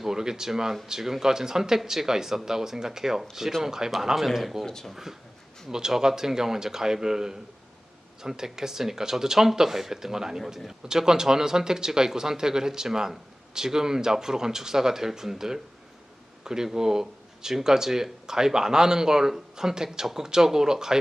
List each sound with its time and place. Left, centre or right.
0.0 s speech: centre
4.6 s speech: centre
5.7 s speech: centre